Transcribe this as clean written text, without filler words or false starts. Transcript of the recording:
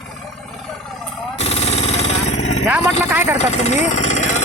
ह्या म्हटलं काय करतात तुम्ही?